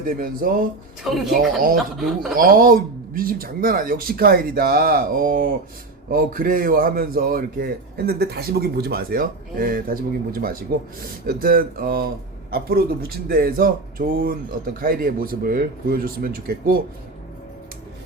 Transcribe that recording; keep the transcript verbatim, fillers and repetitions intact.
되면서 정기 어, 어, 노- 어, 민심 장난 아니야. 역시 카이리다. 어, 어 그래요 하면서 이렇게 했는데 다시 보긴 보지 마세요. 예, 다시 보긴 보지 마시고 여튼 어 앞으로도 무친대에서 좋은 어떤 카이리의 모습을 보여줬으면 좋겠고.